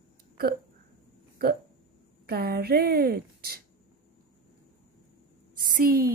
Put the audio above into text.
K, K, carrot. C.